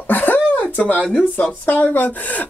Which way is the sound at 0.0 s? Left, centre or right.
Left.